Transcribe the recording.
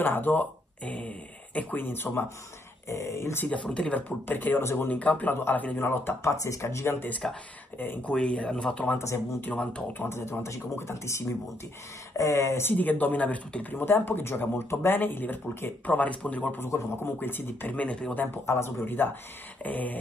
E quindi insomma il City affronta il Liverpool perché arrivano secondo in campionato alla fine di una lotta pazzesca, gigantesca, in cui hanno fatto 96 punti, 98, 97, 95, comunque tantissimi punti. City che domina per tutto il primo tempo, che gioca molto bene, il Liverpool che prova a rispondere colpo su colpo, ma comunque il City per me nel primo tempo ha la superiorità.